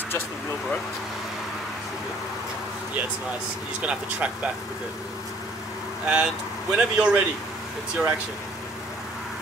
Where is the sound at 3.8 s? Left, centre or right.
Centre.